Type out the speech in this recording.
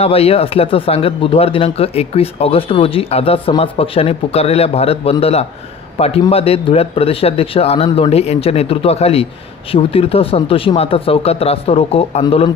बाह्य असल्याचं सांगत बुधवार दिनांक 21 ऑगस्ट रोजी आझाद समाज पक्षाने पुकारलेल्या भारत बंदला पाठिंबा देत धुळ्यात प्रदेशाध्यक्ष आनंद लोंढे यांच्या नेतृत्वाखाली शिवतीर्थ संतोषी माता चौकात रास्ता रोको आंदोलन.